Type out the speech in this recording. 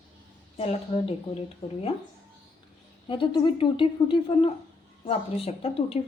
त्याला थोडं डेकोरेट करूया. नाही तर तुम्ही टुटी फुटी पण वापरू शकता. तुटी.